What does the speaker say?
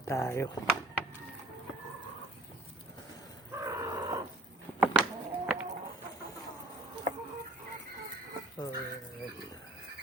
Tayo.